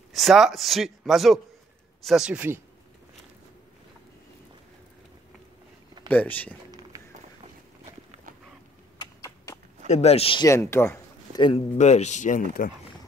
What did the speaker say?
Ça suffit. Mazo, ça suffit. Belle chienne. T'es belle chienne, toi. T'es une belle chienne, toi.